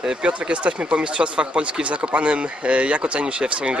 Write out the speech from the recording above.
Piotrek, jesteśmy po Mistrzostwach Polski w Zakopanem. Jak ocenisz je w swoim